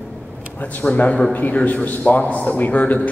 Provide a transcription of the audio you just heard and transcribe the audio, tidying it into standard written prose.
Let's remember Peter's response that we heard at the